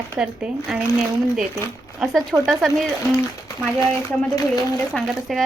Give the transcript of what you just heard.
करते आणि नेऊन देते. असं छोटासा मी माझ्या याच्यामध्ये व्हिडिओमध्ये सांगत असते का.